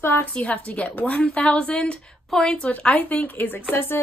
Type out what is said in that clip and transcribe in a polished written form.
Box, you have to get 1,000 points, which I think is excessive.